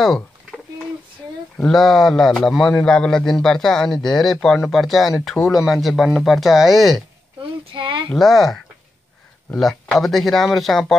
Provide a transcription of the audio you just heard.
ल ल ल, मम्मी बाबालाई दिनुपर्छ अनि धेरै पढ्नुपर्छ अनि ठुलो मान्छे बन्नुपर्छ है। ल ल, अबदेखि राम्रोसँग।